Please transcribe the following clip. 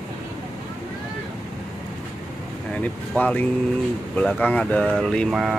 Nah, ini paling belakang ada 5